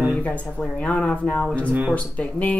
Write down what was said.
You guys have Larionov now, which is, of course, a big name.